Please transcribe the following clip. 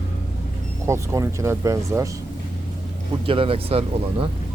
Costco'nunkine benzer. Bu geleneksel olanı.